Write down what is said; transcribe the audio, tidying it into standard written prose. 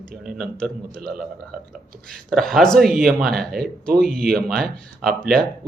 आणि नंतर मुद्दलाला हात लागतो. तर हा जो EMI आहे तो EMI आपल्या.